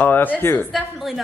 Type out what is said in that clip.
Oh, that's cute. This is definitely not.